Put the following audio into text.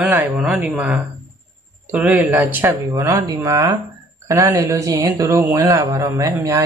လာပြီပေါ့နော်။ဒီမှာသူတို့လာချက်ပြီပေါ့နော်။ဒီမှာခဏနေလို့ရှိရင်သူတို့ဝင်လာပါတော့မယ်အများ။